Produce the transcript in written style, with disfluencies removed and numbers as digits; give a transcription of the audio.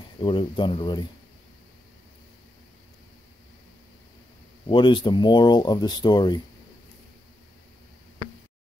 It would have done it already. What is the moral of the story?